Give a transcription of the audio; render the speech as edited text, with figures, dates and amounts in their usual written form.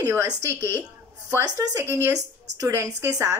University के first और second year students के साथ।